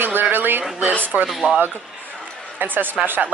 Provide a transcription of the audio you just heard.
He literally lives for the vlog and says smash that